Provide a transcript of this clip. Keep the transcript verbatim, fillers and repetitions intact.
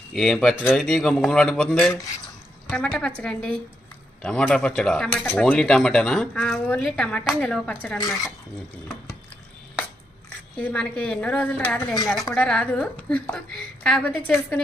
ఏం పచ్చడి ఇది? గుమ్మగుమ్మలాడిపోతుంది. టమాటా పచ్చడి అండి. టమాటా పచ్చడా? ఓన్లీ టమాటానా? ఓన్లీ టమాటా నిలవ పచ్చడి అనమాట. ఇది మనకి ఎన్నో రోజులు రాదు, నెల కూడా రాదు. కాకపోతే చేసుకుని.